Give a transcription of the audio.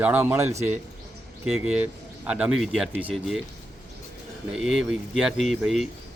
જાણવા મળેલ છે કે આ ડમી વિદ્યાર્થી છે જે, ને એ વિદ્યાર્થી ભાઈ.